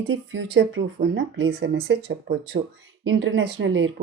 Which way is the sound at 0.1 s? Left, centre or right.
Right.